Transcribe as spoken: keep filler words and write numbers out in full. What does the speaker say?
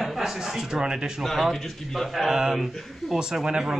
to draw an additional card. Um, also, whenever a